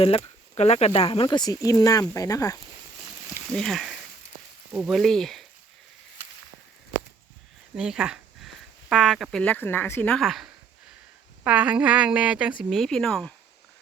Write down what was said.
อนกรกฎามันก็สิอิ่มน้ำไปนะคะ นี่ค่ะ บลูเบอร์รี่ นี่ค่ะ ปลาก็เป็นลักษณะสิเนาะค่ะ ปลาห่างๆแน่จังสิมีพี่น้อง